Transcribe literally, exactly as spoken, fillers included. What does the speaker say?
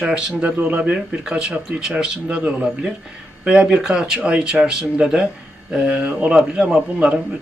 İçerisinde de olabilir, birkaç hafta içerisinde de olabilir veya birkaç ay içerisinde de e, olabilir ama bunların